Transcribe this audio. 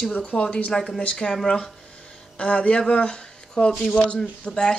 See what the quality is like on this camera. The other quality wasn't the best.